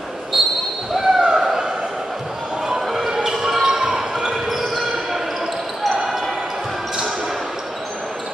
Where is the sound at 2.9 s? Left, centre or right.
Centre.